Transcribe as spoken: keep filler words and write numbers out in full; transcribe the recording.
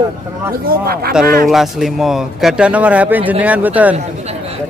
Telulas limo. Gadah nomor H P jenengan mboten?